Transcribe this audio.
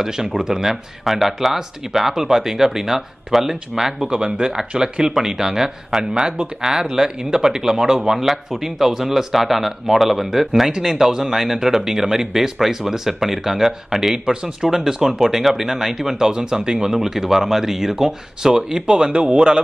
Suggestion கொடுத்துருந்தேன். And at last இப்போ apple பார்த்தீங்க அப்படின்னா 12 இன்ச் மேக்புக்கை வந்து ஆக்சுவலாக கில் பண்ணிட்டாங்க. அண்ட் மேக்புக் ஏர்ல இந்த பர்டிகுலர் மாடல் 1,14,000 ஸ்டார்ட் ஆன மாடலை வந்து 99,900 அப்படிங்கிற மாதிரி பேஸ் பிரைஸ் வந்து செட் பண்ணியிருக்காங்க. And 8% student discount போட்டீங்க அப்படின்னா 91,000 சம்திங் வந்து உங்களுக்கு இது வர மாதிரி இருக்கும். ஸோ இப்போ வந்து ஓரளவு.